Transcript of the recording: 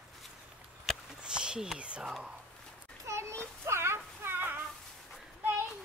Jeez, oh.